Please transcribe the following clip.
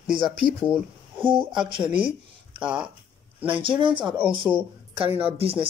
These are people who actually are Nigerians and also carrying out business.